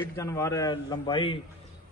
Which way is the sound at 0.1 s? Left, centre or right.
Centre.